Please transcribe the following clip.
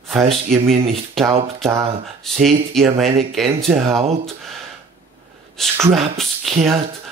Falls ihr mir nicht glaubt, da seht ihr meine Gänsehaut. Scrubs kehrt.